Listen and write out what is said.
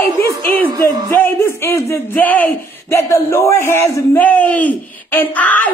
This is the day, this is the day that the Lord has made, and I